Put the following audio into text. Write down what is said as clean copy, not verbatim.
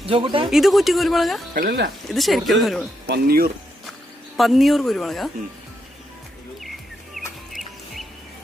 ഇത് കുറ്റി കുരുമുളക്? ഇത് ശരിക്കും കുരുമുളക്. പന്നിയൂർ. പന്നിയൂർ കുരുമുളകാ.